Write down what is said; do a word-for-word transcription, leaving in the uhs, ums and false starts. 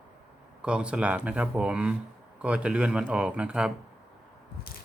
กองสลากนะครับผมก็จะเลื่อนวันออกนะครับ